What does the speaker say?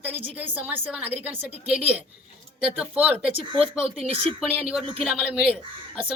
त्यांनी जी काही समाजसेवा नागरिकांसाठी केली आहे, त्याचं फळ, त्याची पोचपावती निश्चितपणे या निवडणुकीला आम्हाला मिळेल असं.